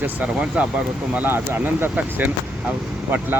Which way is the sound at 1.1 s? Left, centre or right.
Right.